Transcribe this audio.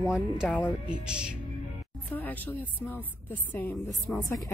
$1 each. So actually it smells the same. This smells like